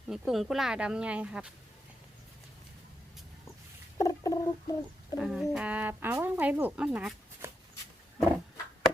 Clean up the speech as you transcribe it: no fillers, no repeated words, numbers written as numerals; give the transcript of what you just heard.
นี่กุ้งกุลาดำใหญ่ครับ ครับ เอาวางไว้ลูกมันหนัก